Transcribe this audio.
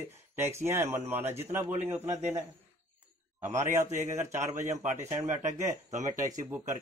टैक्सियां हैं, मनमाना जितना बोलेंगे उतना देना है। हमारे यहाँ तो एक अगर 4 बजे हम पार्टीशन में अटक गए तो हमें टैक्सी बुक कर।